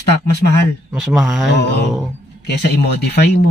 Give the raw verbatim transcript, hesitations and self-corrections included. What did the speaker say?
Stock, mas mahal. Mas mahal, Oo. oo. Kaysa i-modify mo.